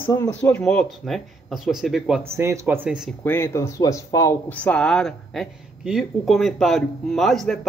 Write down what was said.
Nas suas motos, né? Nas suas CB400, 450, nas suas Falco, Sahara, né? Que o comentário mais detalhado.